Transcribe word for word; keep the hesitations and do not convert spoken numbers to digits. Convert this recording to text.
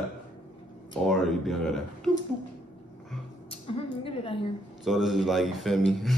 Or you think I gotta? Mm-hmm, you can do that here. So this is like, you feel me?